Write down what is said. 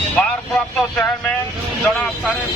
ভারপ্রাপ্ত চেয়ারম্যান জনাব তারেক।